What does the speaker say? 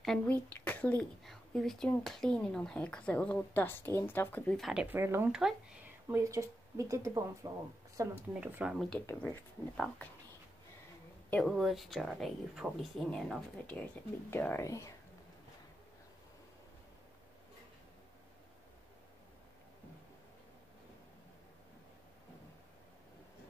And we was doing cleaning on here because it was all dusty and stuff because we've had it for a long time. We did the bottom floor, some of the middle floor, and we did the roof and the balcony. It was dirty. You've probably seen it in other videos. It'd be dirty.